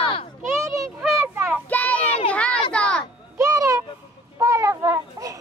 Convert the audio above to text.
Kérünk haza! Kérünk haza! Gyere, Polova!